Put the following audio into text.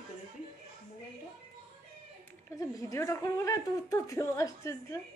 আচ্ছা, ভিডিওটা করবো না তো উত্তর দেবো, আশ্চর্য।